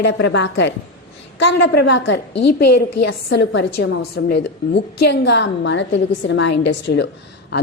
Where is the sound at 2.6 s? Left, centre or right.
Left.